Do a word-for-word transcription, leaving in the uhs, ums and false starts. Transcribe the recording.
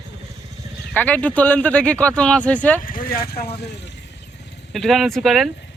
কাকা একটু তোলেন তো দেখি কত মাছ হয়েছে, একটুখানি উঁচু করেন।